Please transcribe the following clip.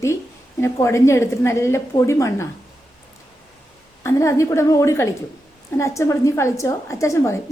ഇങ്ങനെ കുടഞ്ഞെടുത്തിട്ട് നല്ല പൊടി മണ്ണാണ്. അന്നേരം അതിൽ കൂടെ നമ്മൾ ഓടി കളിക്കും. അങ്ങനെ അച്ഛൻ പറഞ്ഞ് കളിച്ചോ, അച്ചാച്ചൻ പറയും.